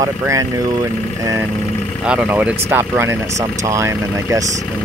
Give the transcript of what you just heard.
Bought it brand new, and I don't know, it had stopped running at some time, and I guess in